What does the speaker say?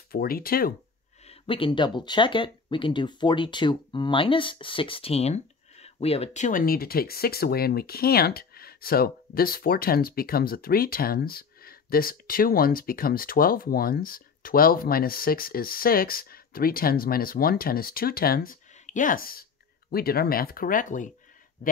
42. We can double check it. We can do 42 minus 16. We have a 2 and need to take 6 away, and we can't. So this 4 tens becomes a 3 tens. This 2 ones becomes 12 ones. 12 minus 6 is 6. 3 tens minus 1 ten is 2 tens. Yes, we did our math correctly.